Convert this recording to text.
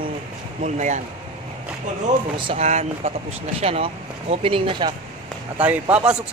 Mall na yan. Kung saan patapos na siya, no? Opening na siya. At tayo ipapasok.